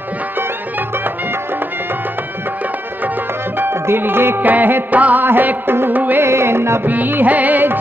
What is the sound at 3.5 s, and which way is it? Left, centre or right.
Music, right.